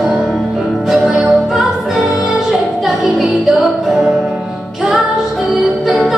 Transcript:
Dumajōm pasterze w takim widoku. Każdy pyta